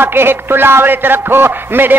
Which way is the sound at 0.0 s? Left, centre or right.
Right.